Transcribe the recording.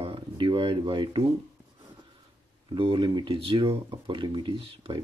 Divide by 2, lower limit is 0, upper limit is pi.